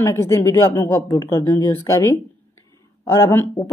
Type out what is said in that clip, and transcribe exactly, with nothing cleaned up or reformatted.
मैं किस दिन वीडियो आप लोगों को अपलोड कर दूंगी उसका भी। और अब हम ऊपर।